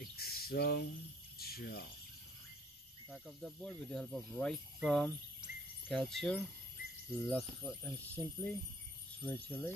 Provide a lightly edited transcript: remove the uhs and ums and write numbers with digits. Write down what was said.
Exhale, drop. Back of the board with the help of right palm, catch your left foot and simply switch your leg.